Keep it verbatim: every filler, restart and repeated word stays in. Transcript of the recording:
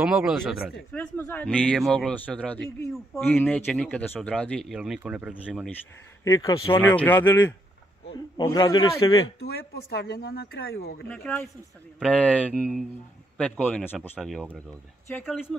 To moglo da se odradi? Sve smo zajedno. Nije moglo da se odradi. I, i, u I neće nikada da se odradi, jer niko ne preduzima ništa. I kad su oni Znači- ogradili, ogradili ste vi? Tu je postavljena na kraju ograda. Na kraju sam stavila. Pre pet godina sam postavio ogradu ovde. Čekali smo.